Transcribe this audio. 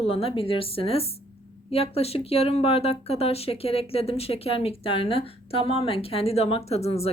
Kullanabilirsiniz. Yaklaşık yarım bardak kadar şeker ekledim. Şeker miktarını tamamen kendi damak tadınıza